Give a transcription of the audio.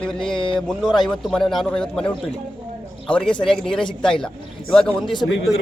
ಇಲ್ಲಿ 350 ಮನೆ, 450 ಮನೆ ಉಂಟು ಇಲ್ಲಿ. ಅವರಿಗೆ ಸರಿಯಾಗಿ ನೀರೇ ಸಿಗ್ತಾ ಇಲ್ಲ. ಇವಾಗ ಒಂದು ದಿವಸ ಬಿಟ್ಟು.